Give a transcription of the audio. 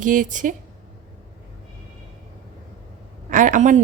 গিয়েছে। আর আমার